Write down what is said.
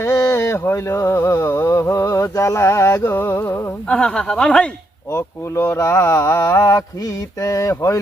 হইল জ্বালা গো। আহা, ভাই। অকুল রাখিতে হইল।